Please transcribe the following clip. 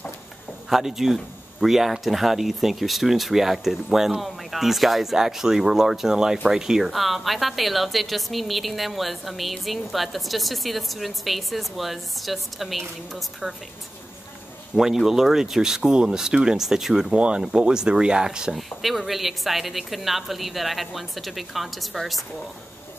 How did you react, and how do you think your students reacted when these guys actually were larger than life right here? I thought they loved it. Just me meeting them was amazing, but just to see the students' faces was just amazing. It was perfect. When you alerted your school and the students that you had won, what was the reaction? They were really excited. They could not believe that I had won such a big contest for our school.